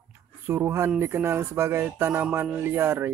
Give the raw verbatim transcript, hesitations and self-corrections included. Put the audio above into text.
Suruhan dikenal sebagai tanaman liar.